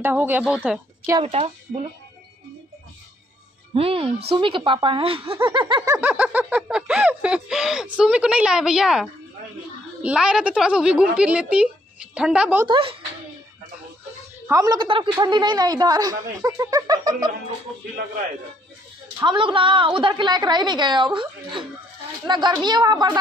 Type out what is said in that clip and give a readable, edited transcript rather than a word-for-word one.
बेटा हो गया, बहुत है। क्या बेटा बोलो। सुमी के पापा हैं। सुमी को नहीं लाए भैया, लाए रहते थोड़ा सा वो भी घूम फिर लेती। ठंडा बहुत है, हम लोग की तरफ की ठंडी नहीं ना इधर। हम लोग को भी लग रहा है इधर। हम लोग ना उधर के लायक रह ही नहीं गए अब ना, गर्मी है वहाँ।